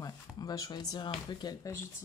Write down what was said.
Ouais, on va choisir un peu quelle page utiliser.